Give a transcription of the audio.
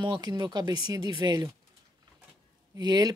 Mão aqui no meu cabecinha de velho. E ele.